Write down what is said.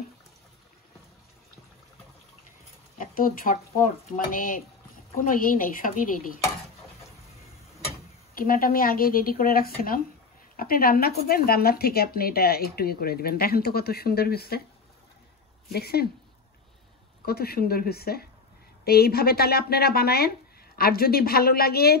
এত ঝটপট, মানে কোনো ইয়েই নেই, সবই রেডি। কিমাটা আমি আগে রেডি করে রাখছিলাম। আপনি রান্না করবেন, রান্নার থেকে আপনি এটা একটু ইয়ে করে দিবেন। দেখেন তো কত সুন্দর হয়েছে, দেখছেন কত সুন্দর হয়েছে। তো এইভাবে তাহলে আপনারা বানায়েন। আর যদি ভালো লাগে।